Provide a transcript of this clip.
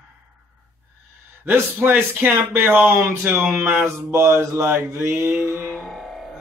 This place can't be home to mass boys like thee.